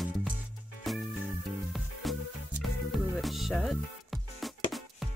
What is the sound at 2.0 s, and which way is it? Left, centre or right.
Music, centre.